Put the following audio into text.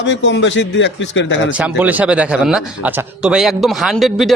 সবই কম বেশি দুই এক পিস করে দেখানো। স্যাম্পল হিসাবে দেখাবেন না? আচ্ছা, তো ভাই একদম 100 বিডের।